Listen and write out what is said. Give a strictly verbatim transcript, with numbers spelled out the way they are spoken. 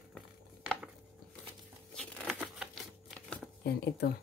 Yan, ito.